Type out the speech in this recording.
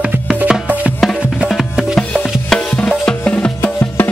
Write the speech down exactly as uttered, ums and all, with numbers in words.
(no speech)